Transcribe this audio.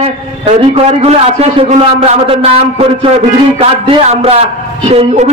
রিকোয়ারিগুলো আছে সেগুলো আমরা আমাদের নাম, পরিচয়, ভিজিটিং কার্ড দিয়ে আমরা সেই।